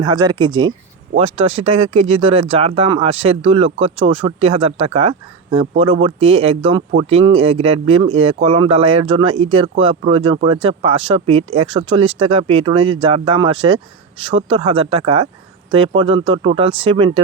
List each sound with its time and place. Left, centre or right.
0.0 s speech: centre